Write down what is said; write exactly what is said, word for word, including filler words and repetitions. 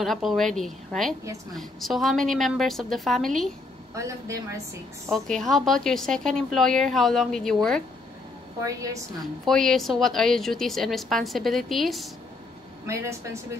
Up already, right? Yes, ma'am. So how many members of the family? All of them are six. Okay, how about your second employer? How long did you work? Four years, ma'am. Four years. So what are your duties and responsibilities? My responsibility.